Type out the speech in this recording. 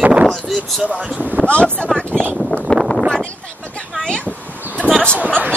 هو دي ب7 جنيه. آه ب7 جنيه. وبعدين انت هتبجح معايا؟ انت ما بتعرفش أنا مرات مين؟